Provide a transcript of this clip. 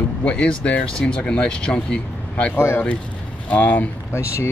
What is there seems like a nice chunky, high quality. Nice cheese.